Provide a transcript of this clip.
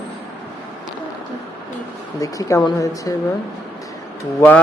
দেখি কেমন হয়েছে এবার।